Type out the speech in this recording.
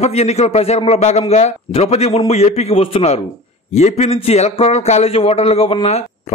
ఎన్నికల ప్రచారంలో భాగంగా ద్రౌపది ముర్ము ఏపీకి వస్తున్నారు. ఏపీ నుంచి ఎలక్టోరల్ కాలేజీ ఓటర్లుగా ఉన్న